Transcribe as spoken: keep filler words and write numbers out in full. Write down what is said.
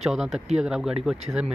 चौदह तक की, अगर आप गाड़ी को अच्छे से।